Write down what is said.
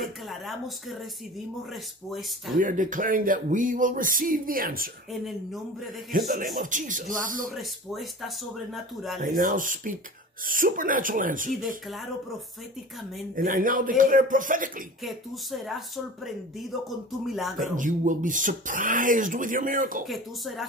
Declaramos que recibimos respuesta. We are declaring that we will receive the answer. En el nombre de Jesús. In the name of Jesus. Yo hablo respuestas sobrenaturales. I now speak supernatural answers. Y declaro proféticamente. And I now declare prophetically que tú serás sorprendido con tu milagro. That you will be surprised with your miracle. Que tú serás